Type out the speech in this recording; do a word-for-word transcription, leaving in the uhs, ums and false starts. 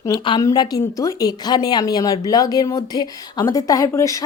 আমরা কিন্তু এখানে আমি আমার ব্লগের মধ্যে আমাদের তাহেরপুরের।